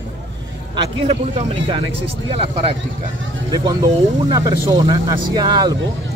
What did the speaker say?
Aquí en República Dominicana existía la práctica de cuando una persona hacía algo